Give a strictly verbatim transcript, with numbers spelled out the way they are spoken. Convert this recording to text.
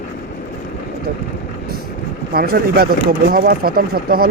মানুষের ইবাদত কবুল হওয়ার প্রথম শর্ত হলো।